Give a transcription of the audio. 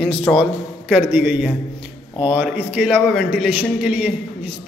Install कर दी गई है। और इसके अलावा वेंटिलेशन के लिए जिस